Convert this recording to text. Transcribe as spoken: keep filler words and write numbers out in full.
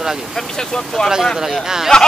Lagi. Kan bisa suap-suapan. Satu lagi, satu lagi. Nah.